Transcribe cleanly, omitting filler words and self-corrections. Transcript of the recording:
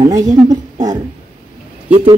Mana yang benar? Itu.